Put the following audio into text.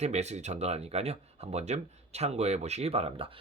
메시지 전달하니까요. 한번 좀 참고해 보시기 바랍니다.